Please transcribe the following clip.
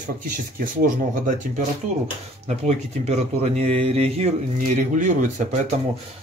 Фактически сложно угадать температуру. На плойке температура не регулируется, поэтому